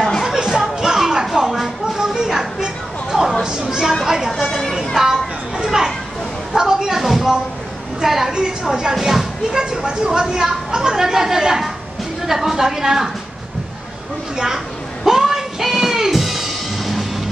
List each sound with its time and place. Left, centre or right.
0.5 s music: centre
3.4 s a sound: centre
5.7 s children playing: centre
6.5 s a sound: centre
8.9 s a woman's voice: centre
14.3 s a woman's voice: centre
15.0 s music: centre